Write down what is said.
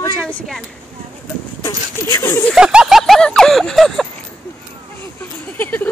We'll try this again.